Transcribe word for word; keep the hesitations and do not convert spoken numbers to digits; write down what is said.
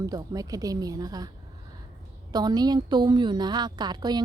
ดอกแมคคาเดเมียนะคะ ตอนนี้ยังตูมอยู่นะ อากาศก็ยัง